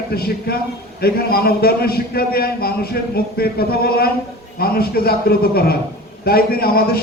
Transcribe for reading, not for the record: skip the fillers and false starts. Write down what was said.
একটা শিক্ষা। এখানে মানব ধর্মের শিক্ষা দেয়, মানুষের মুক্তির কথা বলা হয়, মানুষকে জাগ্রত করা হয়। তাই তিনি আমাদের।